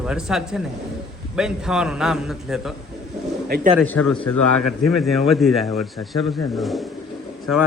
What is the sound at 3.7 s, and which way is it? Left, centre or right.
Speech, centre.